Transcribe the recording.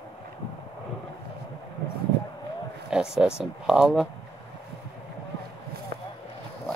SS Impala.